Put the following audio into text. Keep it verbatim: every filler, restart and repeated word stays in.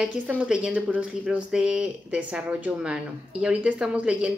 Aquí estamos leyendo puros libros de desarrollo humano y ahorita estamos leyendo.